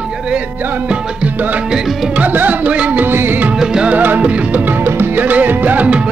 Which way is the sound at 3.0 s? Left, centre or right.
Right.